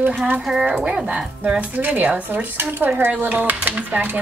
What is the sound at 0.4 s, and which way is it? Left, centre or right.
Speech, centre.